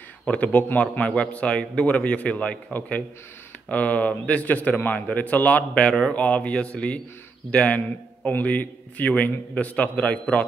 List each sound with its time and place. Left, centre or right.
0.2 s a man's voice: left